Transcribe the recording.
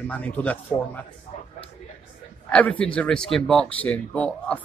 Into that format? Everything's a risk in boxing, but I